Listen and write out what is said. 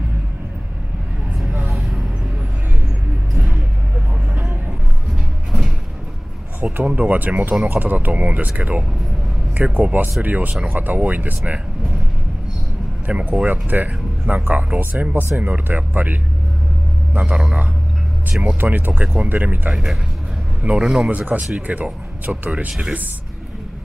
ほとんどが地元の方だと思うんですけど、結構バス利用者の方多いんですね。でもこうやってなんか路線バスに乗るとやっぱりなんだろうな、地元に溶け込んでるみたいで、乗るの難しいけどちょっと嬉しいです。